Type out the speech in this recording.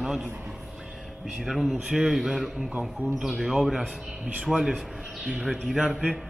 ¿No? Visitar un museo y ver un conjunto de obras visuales y retirarte.